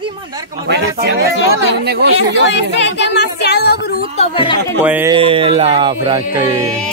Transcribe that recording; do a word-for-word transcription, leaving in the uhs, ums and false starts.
Eso es demasiado bruto, ¿verdad? Pues la Franklin.